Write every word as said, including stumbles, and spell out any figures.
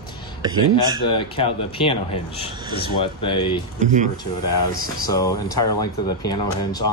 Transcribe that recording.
A hinge? They have the, the piano hinge is what they refer mm-hmm. to it as. So entire length of the piano hinge.